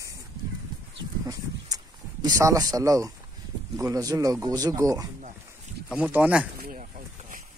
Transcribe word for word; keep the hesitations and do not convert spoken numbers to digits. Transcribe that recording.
Ni sala salo go la zu lo go zu go. Kamu to na.